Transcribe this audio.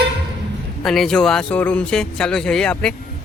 અને જો આ શોરૂમ છે, ચાલો જઈએ આપણે.